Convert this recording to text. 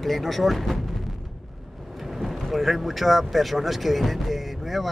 Pleno sol. Por eso hay muchas personas que vienen de Nueva